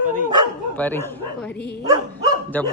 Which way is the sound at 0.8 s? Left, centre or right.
Centre.